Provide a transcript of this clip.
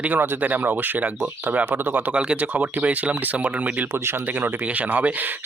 এদিকে নজরদারি আমরা অবশ্যই রাখবো। তবে আপাতত গতকালকে যে খবরটি পেয়েছিলাম, ডিসেম্বরের মিডিল পজিশন থেকে নোটিফিকেশন হবে।